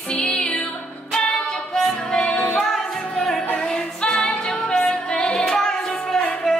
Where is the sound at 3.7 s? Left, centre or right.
Centre.